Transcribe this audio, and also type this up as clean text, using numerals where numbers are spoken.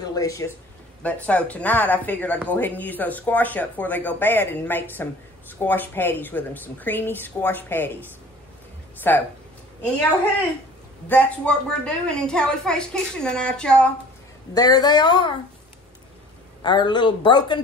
Delicious. But so tonight I figured I'd go ahead and use those squash up before they go bad and make some squash patties with them, some creamy squash patties. So, anyhow, that's what we're doing in Tallyface Kitchen tonight, y'all. There they are. Our little broken